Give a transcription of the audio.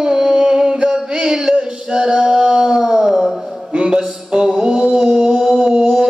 گبیل شرا بس پور۔